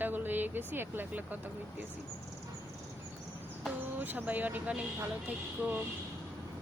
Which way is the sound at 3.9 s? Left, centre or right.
Right.